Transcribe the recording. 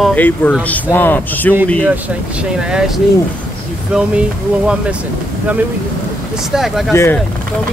Aberg, Swamp, Shuni, Shayna Ashley. Ooh. You feel me? Who am I missing? I mean, the stack, like I said, you feel me?